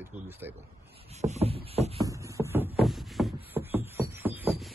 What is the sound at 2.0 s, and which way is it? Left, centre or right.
Music, centre.